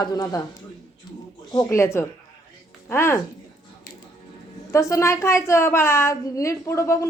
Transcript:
अजून आता खोकल्याचं. हां, तसं नाही खायचं बाळा, नीट पुढं बघून.